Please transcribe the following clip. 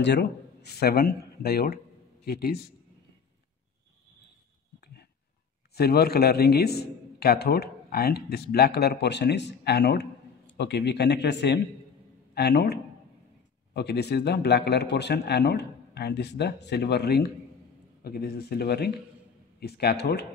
107 diode it is. Okay. Silver color ring is cathode and this black color portion is anode. Okay, we connected same anode. Okay, this is the black color portion anode and this is the silver ring. Okay, this is silver ring is cathode.